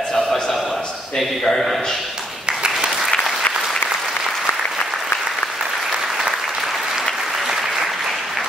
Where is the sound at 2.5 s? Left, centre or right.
Right.